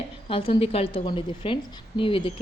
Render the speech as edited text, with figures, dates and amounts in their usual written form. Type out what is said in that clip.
ಅಲಸಂದಿ ಕಾಳು ತೊಗೊಂಡಿದ್ದೀವಿ ಫ್ರೆಂಡ್ಸ್. ನೀವು ಇದಕ್ಕೆ.